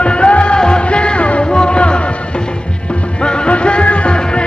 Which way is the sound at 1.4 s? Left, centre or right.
Left.